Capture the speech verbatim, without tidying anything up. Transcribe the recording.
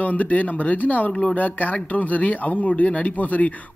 வந்துட்டு நம்ம ரெஜினா அவர்களோட கேரக்டரும் சரி, அவங்களுடைய நடிப்பும் சரி.